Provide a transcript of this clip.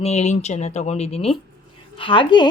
17 ಇಂಚನ್ನು ತೊಗೊಂಡಿದ್ದೀನಿ. ಹಾಗೆ.